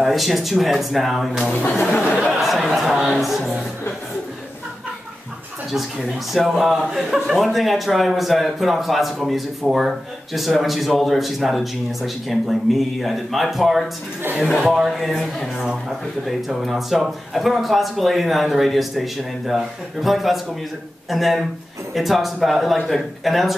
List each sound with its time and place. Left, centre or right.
0.0 s speech: centre
1.8 s speech: left
2.4 s a sound: centre
3.1 s speech: centre
6.3 s speech: centre
14.9 s speech: centre